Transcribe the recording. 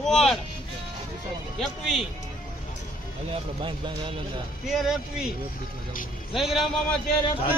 16, 21. 13 21. જયગ્રામમાં 13 21.